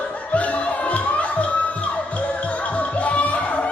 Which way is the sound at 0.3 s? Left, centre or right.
Left.